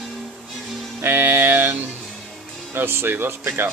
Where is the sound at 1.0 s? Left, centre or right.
Right.